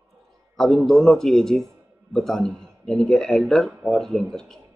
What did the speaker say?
अब इन दोनों की एजेस बतानी है, यानी कि एल्डर और यंगर की।